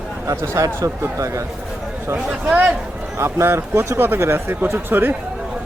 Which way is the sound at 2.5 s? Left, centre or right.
Right.